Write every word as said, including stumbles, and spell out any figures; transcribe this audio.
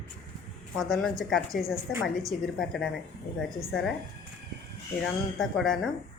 మొదల నుంచి కట్ చేసేస్తే మళ్ళీ చిగురు పెట్టడమే. ఇక చూసారా, ఇదంతా కూడాను.